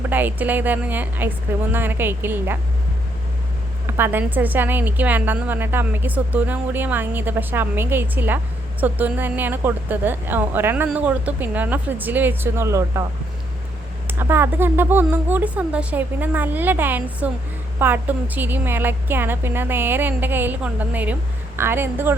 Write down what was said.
ഡയറ്റിലായത് കാരണം ഞാൻ ഐസ്ക്രീമൊന്നും അങ്ങനെ കഴിക്കലില്ല. അപ്പം അതനുസരിച്ചാണ് എനിക്ക് വേണ്ടെന്ന് പറഞ്ഞിട്ട് അമ്മയ്ക്ക് സ്വത്തൂനും കൂടി ഞാൻ വാങ്ങിയത്. പക്ഷേ അമ്മയും കഴിച്ചില്ല, സ്വത്തൂന് തന്നെയാണ് കൊടുത്തത്. ഒരെണ്ണം അന്ന് കൊടുത്തു, പിന്നെ ഒരെണ്ണം ഫ്രിഡ്ജിൽ വെച്ചു എന്നുള്ളൂ കേട്ടോ. അപ്പോൾ അത് കണ്ടപ്പോൾ ഒന്നും കൂടി സന്തോഷമായി. പിന്നെ നല്ല ഡാൻസും പാട്ടും ചിരിയും മേളൊക്കെയാണ്. പിന്നെ നേരെ എന്റെ കയ്യിൽ കൊണ്ടുവന്ന് തരും. ആരെന്ത്.